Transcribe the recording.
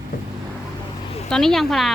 ตอนนี้ยางพารา